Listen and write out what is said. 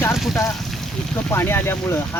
4 फुटा इतकं पाणी आल्यामुळं हा.